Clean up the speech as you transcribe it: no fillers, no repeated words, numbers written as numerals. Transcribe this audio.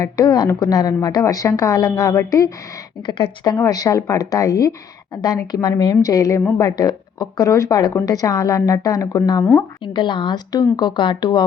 అన్నట్టు అనుకున్నారనమాట. వర్షాకాలం కాబట్టి ఇంకా ఖచ్చితంగా వర్షాలు పడతాయి, దానికి మనం ఏం చేయలేము. బట్ ఒక్కరోజు పడకుంటే చాలా అన్నట్టు అనుకున్నాము. ఇంకా లాస్ట్ ఇంకొక 2.